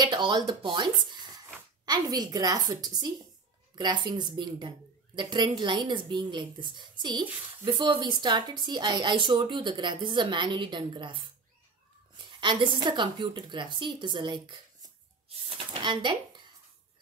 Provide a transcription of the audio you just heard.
Get all the points and we'll graph it. See, graphing is being done. The trend line is being like this. See, before we started, see, I showed you the graph. This is a manually done graph. And this is the computed graph. See, it is alike. And then